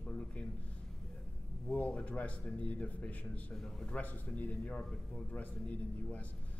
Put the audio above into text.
Proleukin will address the need of patients and addresses the need in Europe, it will address the need in the U.S.